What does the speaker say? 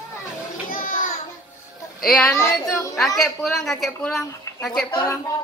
Anu itu, kakek pulang, kakek pulang, kakek pulang.